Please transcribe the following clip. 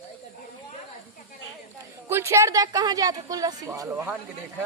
कुल छेड़ दे, कहाँ जात है कुल रस्सी। पहलवान के देखा।